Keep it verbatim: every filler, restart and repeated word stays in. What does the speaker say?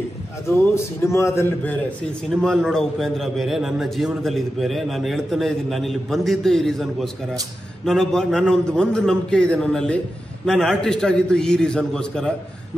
ಅದು ಸಿನಿಮಾದಲ್ಲಿ ಬೇರೆ, ಸಿ ಸಿನಿಮಾಲ್ಲಿ ನೋಡೋ ಉಪೇಂದ್ರ ಬೇರೆ, ನನ್ನ ಜೀವನದಲ್ಲಿ ಇದು ಬೇರೆ. ನಾನು ಹೇಳ್ತಾನೆ ಇದ್ದೀನಿ, ನಾನು ಇಲ್ಲಿ ಬಂದಿದ್ದೆ ಈ ರೀಸನ್ಗೋಸ್ಕರ. ನಾನೊಬ್ಬ ನನ್ನ ಒಂದು ಒಂದು ನಂಬಿಕೆ ಇದೆ ನನ್ನಲ್ಲಿ, ನಾನು ಆರ್ಟಿಸ್ಟ್ ಆಗಿದ್ದು ಈ ರೀಸನ್ಗೋಸ್ಕರ.